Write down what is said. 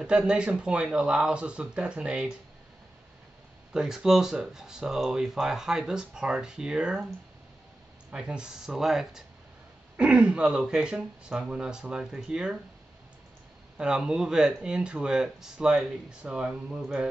A detonation point allows us to detonate the explosive. So if I hide this part here, I can select a location. So I'm going to select it here, and I'll move it into it slightly. So I move it.